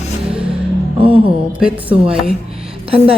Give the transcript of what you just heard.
โอ้โห เพชรสวย ท่านใด